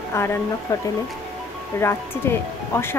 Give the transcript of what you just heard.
আরণ্যক হোটেলে। রাত্রিরে।